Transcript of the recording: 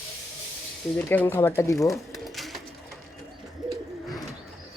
তো এদেরকে এখন খাবারটা দিব।